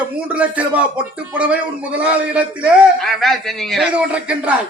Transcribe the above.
3 லட்சம் ரூபாய் பொட்டு புடவை உன் முதலாளி இடத்திலே வேலை செஞ்சீங்க. செய்து கொண்டிருக்கின்றாய்.